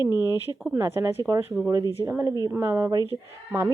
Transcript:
নিয়ে এসে খুব নাচানাচি করা শুরু করে দিয়েছিল। মানে মামা বাড়ির মামি।